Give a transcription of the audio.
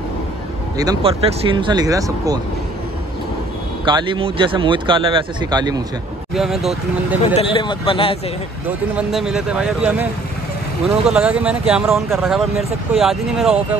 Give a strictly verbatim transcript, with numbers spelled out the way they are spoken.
एकदम perfect scene से लिख रहा है सबको। काली मूछ जैसे मोहित काला वैसे इसकी काली मूछ है। अभी हमें दो तीन बंदे मिले थे, मत बना ऐसे। दो तीन बंदे मिले थे भाई अभी हमें, उन्होंने को लगा कि मैंने कैमरा ऑन कर रखा है, पर मेरे से कोई याद ही नहीं मेरा ऑफ है।